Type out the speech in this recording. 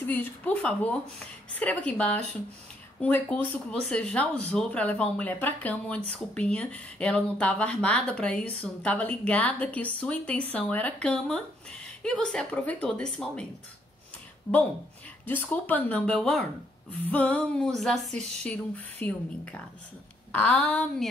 Vídeo, por favor, escreva aqui embaixo um recurso que você já usou para levar uma mulher para cama, uma desculpinha, ela não estava armada para isso, não estava ligada que sua intenção era cama e você aproveitou desse momento. Bom, desculpa number one, vamos assistir um filme em casa. Ah, minha